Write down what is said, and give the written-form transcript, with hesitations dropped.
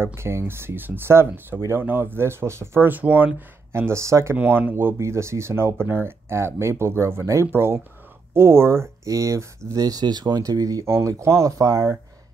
Kings Season 7. So we don't know if this was the first one and the second one will be the season opener at Maple Grove in April, or if this is going to be the only qualifier.